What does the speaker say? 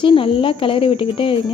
நல்லா கிளறி விட்டுக்கிட்டே இருங்க.